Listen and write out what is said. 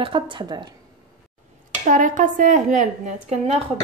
طريقه التحضير طريقه سهلة البنات. كناخذ.